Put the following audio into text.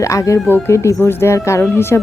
আগের বউকে ডিভোর্স দেওয়ার কারণ হিসাবে।